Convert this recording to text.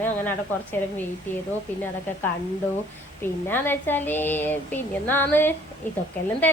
അങ്ങനെ അവിടെ കുറച്ച് നേരം വെയിറ്റ് ചെയ്തു. പിന്നെ അതൊക്കെ കണ്ടു. പിന്നെന്ന് വെച്ചാൽ പിന്നെന്നാണ് ഇതൊക്കെല്ലാം.